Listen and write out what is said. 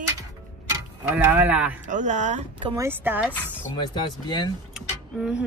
Hola, hola. Hola, ¿cómo estás? ¿Cómo estás? Bien?